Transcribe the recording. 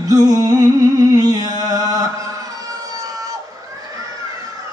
الدنيا.